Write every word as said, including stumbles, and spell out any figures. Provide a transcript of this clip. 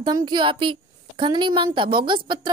ધમકીઓ આપી ખંડણી માંગતા બોગસ પત્ર.